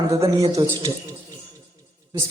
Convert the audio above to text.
நியத்து வச்சுட்டு.